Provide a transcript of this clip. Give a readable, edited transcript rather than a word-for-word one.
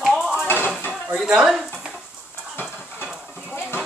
Are you done?